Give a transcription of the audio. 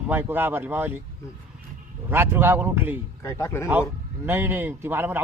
बायको घाबरली मावाली, रात्री घाबरून उठली. काही टाकलं नाही ना अहो, वरून? नाही नाही, ती मला म्हणे.